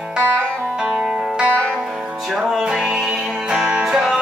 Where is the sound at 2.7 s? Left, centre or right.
Centre.